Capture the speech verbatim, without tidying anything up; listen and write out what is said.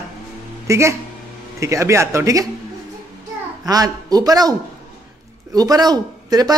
ठीक है ठीक है, अभी आता हूँ, ठीक है। हाँ ऊपर आओ, ऊपर आओ तेरे पास।